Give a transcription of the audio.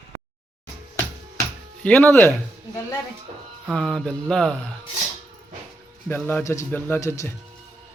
ಏನದ? ಬೆಲ್ಲ ರೀ. ಹಾಂ, ಬೆಲ್ಲ, ಬೆಲ್ಲ ಜಜ್ಜಿ, ಬೆಲ್ಲ ಜಜ್ಜಿ.